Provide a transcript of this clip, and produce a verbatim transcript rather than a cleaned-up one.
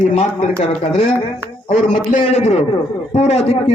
ಈ ಮಾತು ತಿಳ್ಕೋಬೇಕಾದ್ರೆ ಅವ್ರು ಮೊದ್ಲೇ ಹೇಳಿದ್ರು, ಪೂರ್ವ ದಿಕ್ಕಿನ.